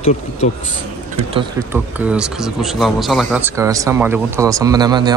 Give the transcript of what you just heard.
449. 44 49. Qiziquvchilar bo'lsa, aloqa chiqaversa, Malibuni tozasini minaman degan.